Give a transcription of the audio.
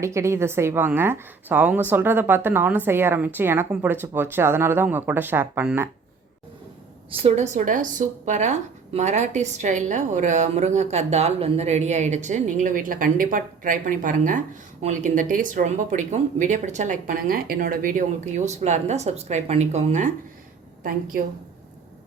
அடிக்கடி இதை செய்வாங்க. ஸோ அவங்க சொல்கிறத பார்த்து நானும் செய்ய ஆரம்பித்து எனக்கும் பிடிச்சி போச்சு. அதனால தான் உங்கள் கூட ஷேர் பண்ணேன். சுட சுட சூப்பராக மராட்டி ஸ்டைலில் ஒரு முருங்கைக்காய் தால் வந்து ரெடி ஆகிடுச்சு. நீங்களும் வீட்டில் கண்டிப்பாக ட்ரை பண்ணி பாருங்கள். உங்களுக்கு இந்த டேஸ்ட் ரொம்ப பிடிக்கும். வீடியோ பிடிச்சா லைக் பண்ணுங்கள். என்னோடய வீடியோ உங்களுக்கு யூஸ்ஃபுல்லாக இருந்தால் சப்ஸ்கிரைப் பண்ணிக்கோங்க. Thank you.